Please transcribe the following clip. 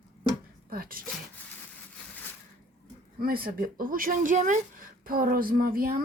Patrzcie. My sobie usiądziemy, porozmawiamy.